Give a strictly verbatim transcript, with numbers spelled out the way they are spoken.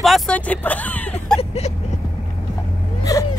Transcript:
Bastante pra...